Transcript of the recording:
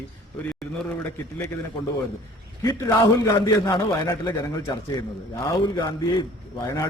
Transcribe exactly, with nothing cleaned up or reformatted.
ഒരു ഇരുന്നൂറ് രൂപയുടെ കിറ്റിലേക്ക് ഇതിനെ കൊണ്ടുപോകരുത്. ക്വിറ്റ് രാഹുൽ ഗാന്ധി എന്നാണ് വയനാട്ടിലെ ജനങ്ങൾ ചർച്ച ചെയ്യുന്നത്. രാഹുൽ ഗാന്ധി വയനാട്.